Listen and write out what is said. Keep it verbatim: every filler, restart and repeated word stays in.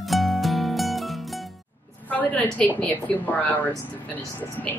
It's probably gonna take me a few more hours to finish this paint.